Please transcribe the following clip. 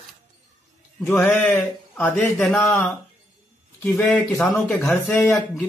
जो है आदेश देना कि वे किसानों के घर से या।